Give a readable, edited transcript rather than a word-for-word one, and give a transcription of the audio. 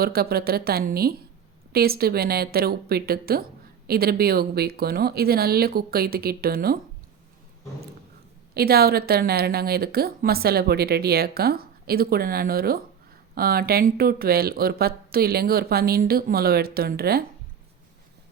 ஒரு ಕಪ್ ಹತ್ರ ತನ್ನಿ, ಟೇಸ್ಟ್ ಬೇನ ಥರ ಉಪ್ಪಿಟ್ಟಿತ್ತು ಇದ್ರ ಬೇಯೋಗ್ಬೇಕು. ಇದು ನಲ್ಲೆ ಕುಕ್ ಐತಕ್ಕೆ ಇಟ್ಟನು. ಇದು ಅವ್ರ ಥರ ನೇರ ನಂಗೆ ಇದಕ್ಕೆ ಮಸಾಲೆ ಪುಡಿ ರೆಡಿ ಹಾಕ. ಇದು ಕೂಡ ನಾನು ஒரு 10 to 12, ஒரு 10 இல்லைங்க ஒரு 12 ಮೊಳವು എടുത്തോಂಡ್ರೆ.